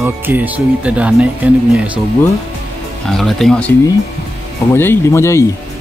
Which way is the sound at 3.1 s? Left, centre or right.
Centre.